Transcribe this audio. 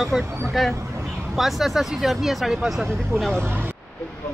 मग काय 5 तासाची जर्नी आहे, 5.5 तासाची पुण्यावरून.